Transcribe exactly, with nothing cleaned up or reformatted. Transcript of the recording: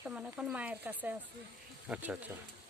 বর্তমানে এখন মায়ের কাছে আছি। আচ্ছা আচ্ছা।